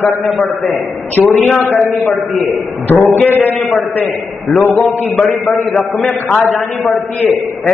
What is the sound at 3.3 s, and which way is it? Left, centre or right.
Speech, left.